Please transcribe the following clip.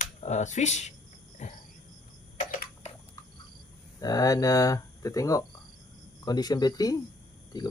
Switch. Dan kita tengok condition bateri.